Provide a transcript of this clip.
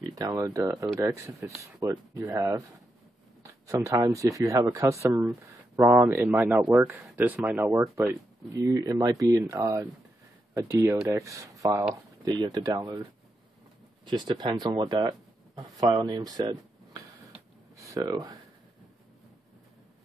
You download the Odex if it's what you have. Sometimes if you have a custom ROM, it might not work. This might not work, but it might be a dodex file that you have to download. Just depends on what that file name said. So.